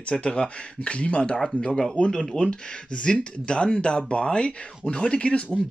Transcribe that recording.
Etc., ein Klimadatenlogger und, und, und, sind dann dabei. Und heute geht es um